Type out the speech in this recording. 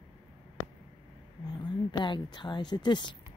All right, let me magnetize it. This